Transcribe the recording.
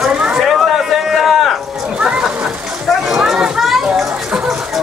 センターセンター。